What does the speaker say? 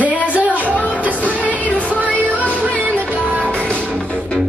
There's a hope that's waiting for you in the dark.